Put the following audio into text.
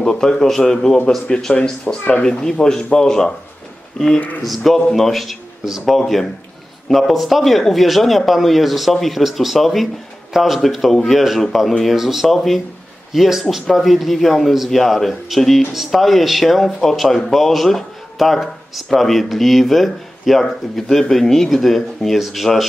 Do tego, żeby było bezpieczeństwo, sprawiedliwość Boża i zgodność z Bogiem. Na podstawie uwierzenia Panu Jezusowi Chrystusowi, każdy, kto uwierzył Panu Jezusowi, jest usprawiedliwiony z wiary, czyli staje się w oczach Bożych tak sprawiedliwy, jak gdyby nigdy nie zgrzeszył.